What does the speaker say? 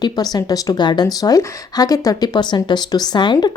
50% ಅಷ್ಟು garden soil, ಹಾಗೆ 30% ಅಷ್ಟು ಸ್ಯಾಂಡ್.